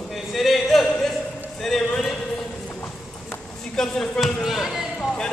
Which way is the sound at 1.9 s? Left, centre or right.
Centre.